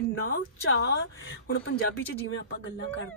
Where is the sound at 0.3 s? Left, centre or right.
Left.